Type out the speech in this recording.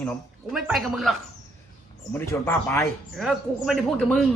นม กูไม่ไปกับมึงหรอก ผมไม่ได้ชวนป้าไป เออ กูก็ไม่ได้พูดกับมึง